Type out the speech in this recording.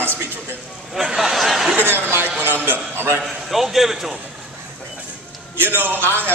My speech, okay? You can have the mic when I'm done, all right? Don't give it to him. You know, I have.